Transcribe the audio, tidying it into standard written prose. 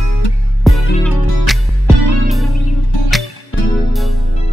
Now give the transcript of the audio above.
(no speech)